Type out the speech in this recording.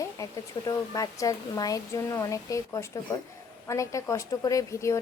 একটা ছোট বাচ্চার মায়ের জন্য অনেকটাই কষ্টকর, অনেকটা কষ্ট করে ভিডিও।